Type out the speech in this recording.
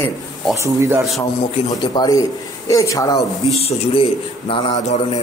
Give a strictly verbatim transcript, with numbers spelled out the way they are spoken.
অসুবিধার সম্মুখীন হতে পারে। এছাড়াও বিশ্বজুড়ে নানা ধরনের।